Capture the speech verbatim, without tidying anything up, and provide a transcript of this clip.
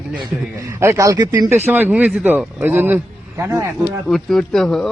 আরে কালকে তিনটের সময় ঘুমিয়েছি তো, ওই জন্য কেন এত রাত? উঠতে উঠতে।